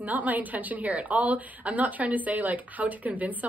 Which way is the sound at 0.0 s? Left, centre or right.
Right.